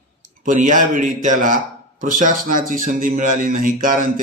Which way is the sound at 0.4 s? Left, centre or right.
Right.